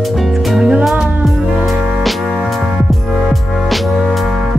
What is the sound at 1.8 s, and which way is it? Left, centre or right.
Music, centre.